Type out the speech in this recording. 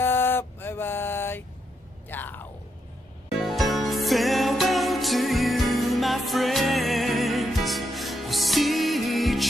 Bye-bye. Ciao. Farewell to you, my friends. We'll see each